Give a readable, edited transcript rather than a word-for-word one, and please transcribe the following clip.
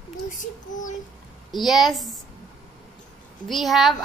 School. Yes, we have.